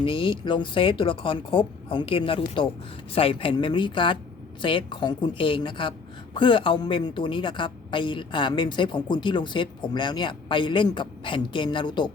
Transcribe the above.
นี้ลงเซฟตัวละครครบของเกมนารูโตะใส่แผ่น Memory Card เซฟของคุณเองนะครับ เพื่อเอาเมมตัวนี้นะครับไปเมมเซฟของคุณที่ลงเซฟผมแล้วเนี่ยไปเล่นกับแผ่นเกมนารูโตะ